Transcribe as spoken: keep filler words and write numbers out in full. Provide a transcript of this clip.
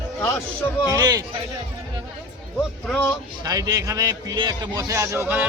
কাশ্যপ পিঁড়ে গোত্র। সাইডে এখানে পিড়ে একটা বসে আছে ওখানে।